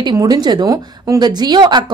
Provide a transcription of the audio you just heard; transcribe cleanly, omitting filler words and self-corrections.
முடிஞ்சதும் உங்க ஜியோ.